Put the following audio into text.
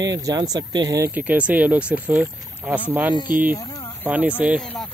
जान सकते हैं कि कैसे ये लोग सिर्फ आसमान की पानी से।